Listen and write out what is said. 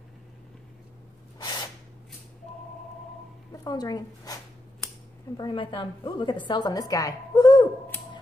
My phone's ringing. I'm burning my thumb. Ooh, look at the cells on this guy. Woohoo!